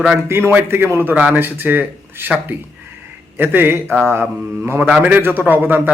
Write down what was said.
সুতরাং 3 ওয়াইড থেকে মূলত রান এসেছে 7টি। এতে মোহাম্মদ আমিরের যতটা অবদান তার